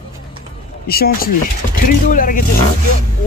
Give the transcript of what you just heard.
Ishonchli. Kreditlargacha.